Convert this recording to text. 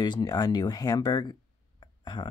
There's a new hamburger.